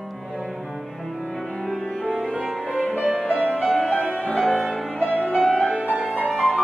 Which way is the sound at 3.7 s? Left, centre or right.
Centre.